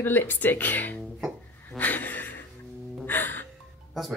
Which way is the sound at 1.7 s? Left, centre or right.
Left.